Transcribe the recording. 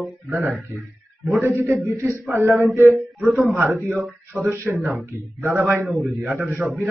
ব্যানার্জি। ভোটে জিতে ব্রিটিশ পার্লামেন্টে প্রথম ভারতীয় সদস্যের নাম কি? দাদাভাই নৌরোজি। 1882।